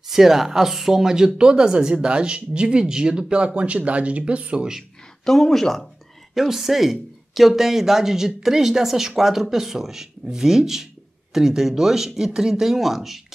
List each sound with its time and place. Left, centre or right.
0.1 s speech: centre; by 4.6 s right
5.2 s speech: centre